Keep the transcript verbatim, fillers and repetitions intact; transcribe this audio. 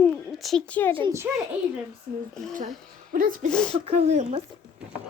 Çekiyorum. Şimdi şöyle eğilir misiniz lütfen? Burası bizim tokalığımız.